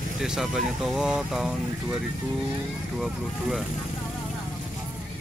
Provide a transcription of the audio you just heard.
Desa Banyutowo tahun 2022.